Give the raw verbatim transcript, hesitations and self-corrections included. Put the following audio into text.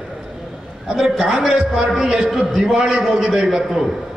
ಅಂದ್ರೆ ಕಾಂಗ್ರೆಸ್ ಪಾರ್ಟಿ ಎಷ್ಟು ದಿವಾಳಿಗೆ ಹೋಗಿದೆ ಇವತ್ತು.